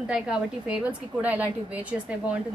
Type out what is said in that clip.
ఉంటాయి కాబట్టి ఫేర్వెల్స్ కి కూడా ఇలాంటివి వేర్ చేస్తే బాగుంటుంది.